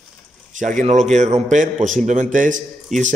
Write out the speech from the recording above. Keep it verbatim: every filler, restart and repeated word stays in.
Si alguien no lo quiere romper, pues simplemente es irse.